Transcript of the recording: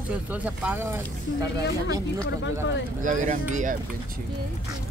Si el sol se apaga, tardaría 10 minutos en llegar. La Gran Vía, bien chido.